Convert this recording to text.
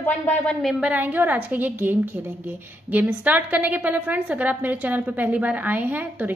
One by one member आएंगे और आज का ये गेम खेलेंगे। गेम स्टार्ट करने के पहले फ्रेंड्स, अगर आप मेरे चैनल पर पहली बार आए हैं तो।